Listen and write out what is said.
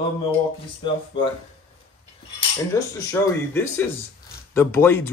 Love Milwaukee stuff, but, and just to show you, this is the blades.